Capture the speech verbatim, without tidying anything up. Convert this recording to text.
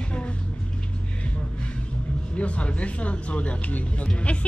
Yo cerveza solo de aquí. Es.